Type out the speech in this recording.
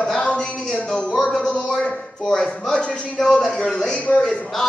Abounding in the work of the Lord, for as much as ye know that your labor is not